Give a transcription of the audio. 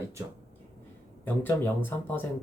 있죠. 0.03%